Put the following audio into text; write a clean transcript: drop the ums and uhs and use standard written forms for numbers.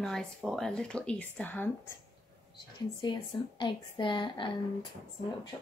Nice for a little Easter hunt. As you can see, there's some eggs there and some little chocolate.